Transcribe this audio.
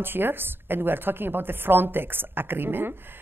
Years, and we are talking about the Frontex agreement.